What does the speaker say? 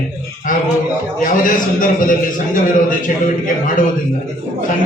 ಹಾಗೂ ಯಾವುದೇ ಸಂದರ್ಭದಲ್ಲಿ ಸಂಘ ವಿರೋಧಿ ಚಟುವಟಿಕೆ ಮಾಡುವುದಿಲ್ಲ. ಸಂಘ.